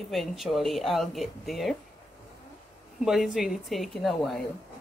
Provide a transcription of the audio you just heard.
Eventually I'll get there, but it's really taking a while.